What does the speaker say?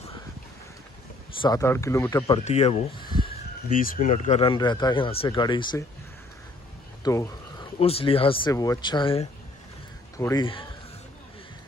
7-8 kilometre पड़ती है वो, 20 मिनट का रन रहता है यहाँ से गाड़ी से, तो उस लिहाज से वो अच्छा है। थोड़ी।